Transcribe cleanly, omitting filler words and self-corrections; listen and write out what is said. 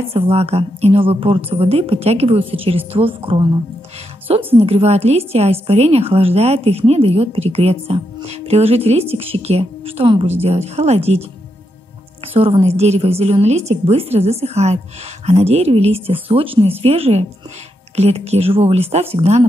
Влага, и новые порции воды подтягиваются через ствол в крону. Солнце нагревает листья, а испарение охлаждает их, не дает перегреться. Приложите листик к щеке. Что он будет делать? Холодить. Сорванный с дерева зеленый листик быстро засыхает, а на дереве листья сочные, свежие. Клетки живого листа всегда